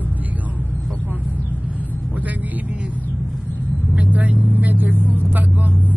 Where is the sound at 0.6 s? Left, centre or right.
Left.